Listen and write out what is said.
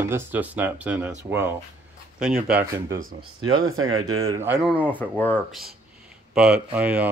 And this just snaps in as well. Then you're back in business. The other thing I did, and I don't know if it works, but I